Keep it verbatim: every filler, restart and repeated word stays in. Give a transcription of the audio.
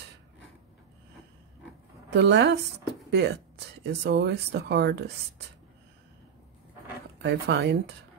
The last bit is always the hardest, I find.